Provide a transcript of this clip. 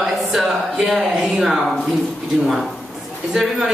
It's, yeah, he didn't want. Is everybody